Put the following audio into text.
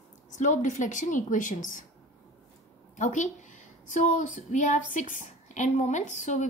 Slope deflection equations. Okay, so we have 6 end moments. So we